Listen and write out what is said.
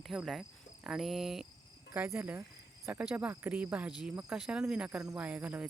ठेवला आहे. आणि काय झालं, सकाळच्या भाकरी भाजी मग कशाला विनाकारण वाया घालवायचं.